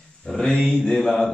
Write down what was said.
Rey de la